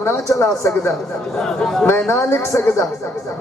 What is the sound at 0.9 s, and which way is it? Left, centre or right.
Speech, centre.